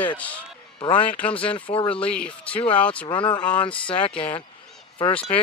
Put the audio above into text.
Bryant comes in for relief. 2 outs, runner on second. First pitch.